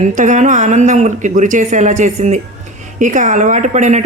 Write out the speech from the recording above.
ఎంతగానో ఆనందం గురి చేసేలా చేసింది. ఇక అలవాటు పడినటువంటి.